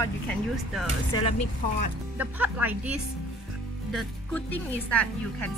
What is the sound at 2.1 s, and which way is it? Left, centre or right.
Speech, centre.